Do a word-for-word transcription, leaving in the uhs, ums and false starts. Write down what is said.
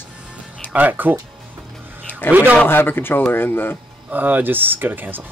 All right, cool. And we, we don't, don't have a controller in the... Uh, just go to cancel.